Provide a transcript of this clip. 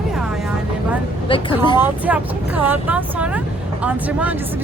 Ya yani ben Ve kahvaltı yaptım. Kahvaltıdan sonra antrenman öncesi bir